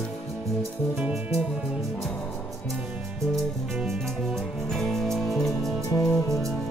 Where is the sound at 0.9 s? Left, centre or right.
Centre.